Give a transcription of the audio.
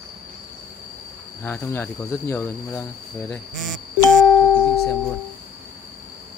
Hàng trong nhà thì có rất nhiều rồi nhưng mà đang về đây cho quý vị xem luôn.